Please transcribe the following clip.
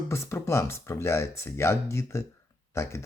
Без проблем справляються як діти, так і